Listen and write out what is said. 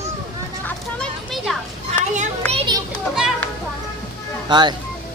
সবসময় তুমি যাও। I am ready to go. Hi.